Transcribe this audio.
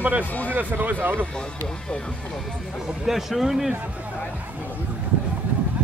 Mal der Susi, dass er ein neues Auto fahren. Ob der schön ist?